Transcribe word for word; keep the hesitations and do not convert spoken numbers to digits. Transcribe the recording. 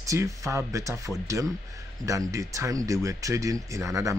Still far better for them than the time they were trading in another.